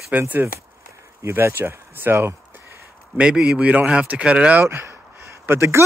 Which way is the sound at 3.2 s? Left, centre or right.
Centre.